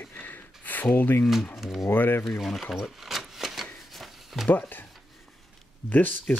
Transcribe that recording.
Folding, whatever you want to call it. But this is